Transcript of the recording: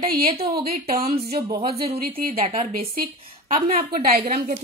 ये तो हो गई टर्म्स जो बहुत जरूरी थी, that are basic. अब मैं आपको डायग्राम के